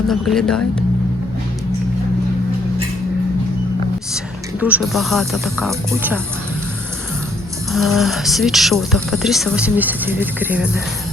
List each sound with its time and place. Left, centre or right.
0.1 s speech: centre
4.6 s speech: centre
7.7 s speech: centre